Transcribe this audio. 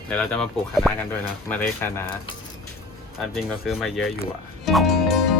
เดี๋ยวเราจะมาปลูกคะน้ากันด้วยนะเมล็ดคะน้า ตามจริงเราซื้อมาเยอะอยู่อะ